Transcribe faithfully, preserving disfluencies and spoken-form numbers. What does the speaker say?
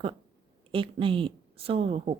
ก็ x ในโซ่หก